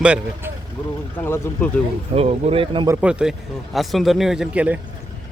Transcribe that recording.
बरं बरं. गुरु चांगला जम पळतोय गुरु. हो, गुरु एक नंबर पळतोय. आज सुंदर नियोजन केलंय.